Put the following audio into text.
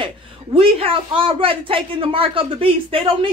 We have already taken the mark of the beast. They don't need